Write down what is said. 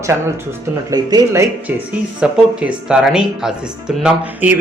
Channel చూస్తున్నట్లయితే like చేసి support చేస్తారని ఆశిస్తున్నాం. ఈ